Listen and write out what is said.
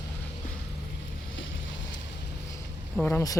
Wyobrażam.